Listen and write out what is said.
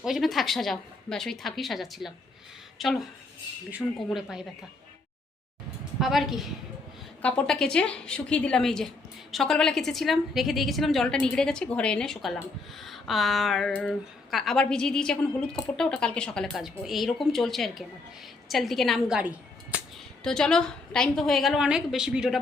ওই জন্য থাক সাজাও, ব্যাস ওই থাকই সাজাচ্ছিলাম। চলো, ভীষণ কোমরে পায়ে ব্যথা। আবার কি কাপড়টা কেচে শুকিয়ে দিলাম, এই যে সকালবেলা কেচেছিলাম, রেখে দিয়ে গেছিলাম, জলটা নিগড়ে গেছে, ঘরে এনে শুকালাম। আর আবার ভিজিয়ে দিয়েছি এখন হলুদ কাপড়টা, ওটা কালকে সকালে কাচবো। এইরকম চলছে আর কি আমার চলতিকে নাম গাড়ি। তো চলো, টাইম তো হয়ে গেল অনেক বেশি, ভিডিওটা।